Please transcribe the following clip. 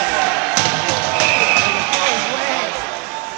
No way.